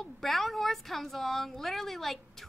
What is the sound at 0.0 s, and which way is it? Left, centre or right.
Speech, centre.